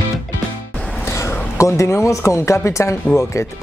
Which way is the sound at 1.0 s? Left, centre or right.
Left.